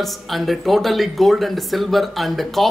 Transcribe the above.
And totally gold and silver and copper.